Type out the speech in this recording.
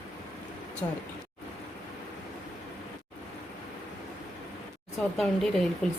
Sorry, చూద్దామండి రొయ్యల పులుసు.